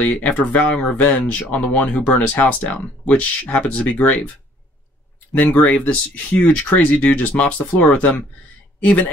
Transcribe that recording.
After vowing revenge on the one who burned his house down, which happens to be Grave. Then Grave, this huge crazy dude, just mops the floor with him, even